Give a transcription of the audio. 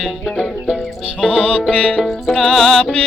শোকে তাপে।